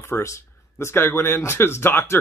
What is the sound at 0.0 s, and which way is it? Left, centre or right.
A man's voice, left.